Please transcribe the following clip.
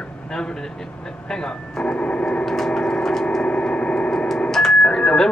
Hang on. All right, November.